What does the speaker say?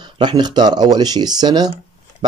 راح نختار أول شيء السنة.